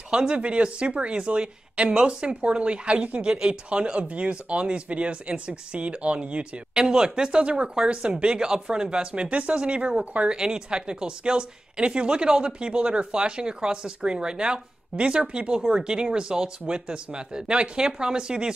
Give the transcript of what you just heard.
tons of videos super easily, and most importantly, how you can get a ton of views on these videos and succeed on YouTube. And look, this doesn't require some big upfront investment. This doesn't even require any technical skills. And if you look at all the people that are flashing across the screen right now, these are people who are getting results with this method. Now, I can't promise you these